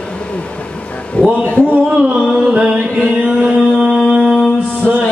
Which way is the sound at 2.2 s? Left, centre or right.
Centre.